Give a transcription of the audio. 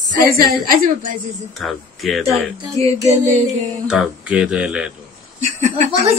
ऐसे ऐसे पापा, ऐसे ऐसे। తగ్గేదే. తగ్గేదేలేదు. తగ్గేదే లేదు.